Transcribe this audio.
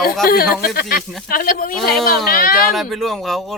ครับพี่น้อง FC นะ เขาเลยบ่มีไผบอกนะ จะเอาอะไรไปร่วมเขาก็